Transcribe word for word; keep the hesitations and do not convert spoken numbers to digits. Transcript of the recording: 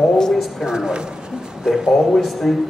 Always paranoid. They always think.